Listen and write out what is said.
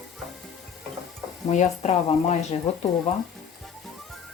Моя страва майже готова.